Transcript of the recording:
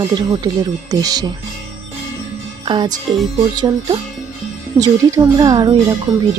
আমাদের হোটেলের উদ্দেশ্যে। আজ এই পর্যন্ত। যদি তোমরা আরও এরকম ভিডিও